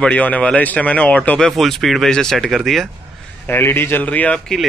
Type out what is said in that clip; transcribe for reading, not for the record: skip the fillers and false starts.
बढ़िया होने वाला है। इस टाइम मैंने ऑटो पे फुल स्पीड पे इसे सेट कर दिया। LED चल रही है आपकी।